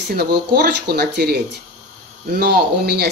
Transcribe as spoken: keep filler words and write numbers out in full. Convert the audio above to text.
Апельсиновую корочку натереть, но у меня